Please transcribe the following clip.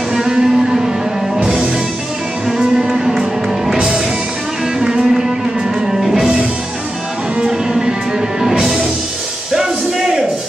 Dames en heren.